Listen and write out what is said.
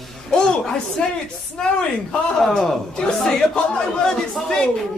Oh, I say it's snowing hard. Oh. Do you see? Upon my word, it's thick.